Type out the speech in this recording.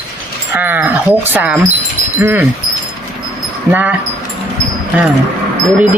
563นะ ดูด